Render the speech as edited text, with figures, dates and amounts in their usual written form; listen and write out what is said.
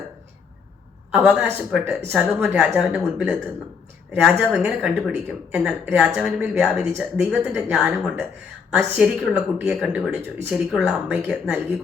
അവകാശപ്പെട്ട് ശലോമോൻ രാജാവിന്റെ മുൻപിലെത്തുന്നു. രാജാവ് എങ്ങനെ കണ്ടുപിടിക്കും? എന്നാൽ രാജാവിന് മേൽ വ്യാപരിച്ച ദൈവത്തിന്റെ ജ്ഞാനം കൊണ്ട് ആ ശരിക്കുള്ള കുട്ടിയെ കണ്ടുപിടിച്ചു, ശരിക്കുള്ള അമ്മയ്ക്ക് നൽകി.